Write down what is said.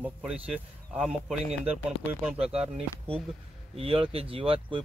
મગફળી છે. આ મગફળીની અંદર પણ કોઈ પણ પ્રકારની ફૂગ, ઈયળ કે જીવાત કોઈ